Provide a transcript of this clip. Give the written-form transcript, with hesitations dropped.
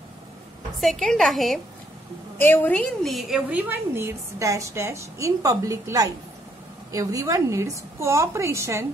Second आहे, everyone needs dash dash in public life. Everyone needs cooperation.